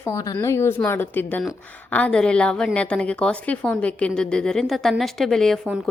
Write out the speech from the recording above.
ಫೋನನ್ನು ಯೂಸ್ ಮಾಡುತ್ತಿದ್ದನು. ಆದರೆ ಲಾವಣ್ಯ ತನಗೆ ಕಾಸ್ಟ್ಲಿ ಫೋನ್ ಬೇಕೆಂದಿದ್ದರಿಂದ ತನ್ನಷ್ಟೇ ಬೆಲೆಯ ಫೋನ್.